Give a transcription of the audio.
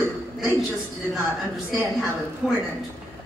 They just did not understand how important.